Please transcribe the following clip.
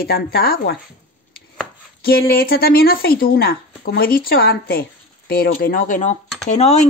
Tanta agua. Quien le echa también aceituna, como he dicho antes, pero que no, que no, que no.